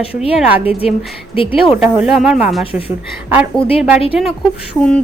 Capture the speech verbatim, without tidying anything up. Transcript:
শাশুড়ি, আর আগে যে দেখলে ওটা হলো আমার মামা শ্বশুর। আর ওদের বাড়িটা না খুব সুন্দর।